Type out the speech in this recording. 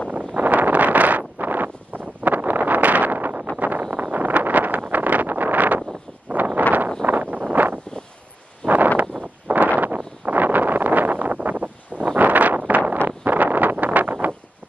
(no speech)